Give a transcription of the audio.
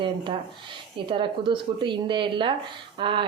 ಅಂತ. ಈ ಥರ ಕುದಿಸ್ಬಿಟ್ಟು ಹಿಂದೆ ಎಲ್ಲ.